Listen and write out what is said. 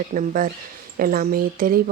Number எல்லாமே தெளிவாக.